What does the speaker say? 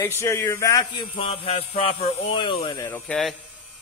Make sure your vacuum pump has proper oil in it, okay?